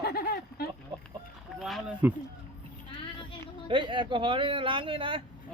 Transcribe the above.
วางเลย เฮ้ยแอลกอฮอล์ด้วยนะล้างด้วยนะ